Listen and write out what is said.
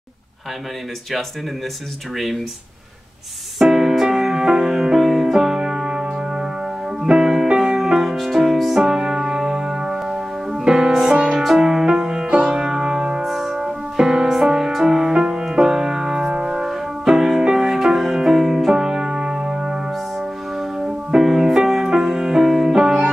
Hi, my name is Justin, and this is Dreams. Sitting here with you, nothing much to say. Listen to my thoughts, pass the time away. I like having dreams, one for me and you.